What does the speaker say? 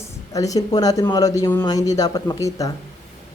Alisin po natin, mga lodi, yung mga hindi dapat makita.